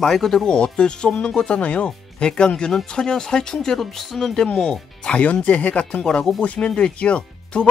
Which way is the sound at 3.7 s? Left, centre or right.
Centre.